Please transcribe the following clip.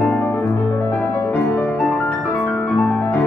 (no speech)